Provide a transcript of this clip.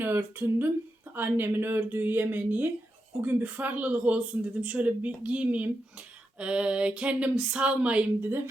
Örtündüm. Annemin ördüğü yemeniyi. Bugün bir farklılık olsun dedim. Şöyle bir giymeyeyim. Kendim salmayayım dedim.